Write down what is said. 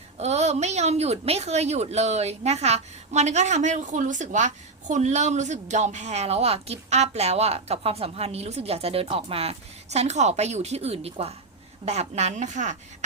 เออ ไม่ยอมหยุดไม่เคยหยุดเลยนะคะ มันก็ทำให้คุณรู้สึกว่าคุณเริ่มรู้สึกยอมแพ้แล้วอะ give up แล้วอะกับความสัมพันธ์นี้รู้สึกอยากจะเดินออกมา ฉันขอไปอยู่ที่อื่นดีกว่า แบบนั้นนะคะ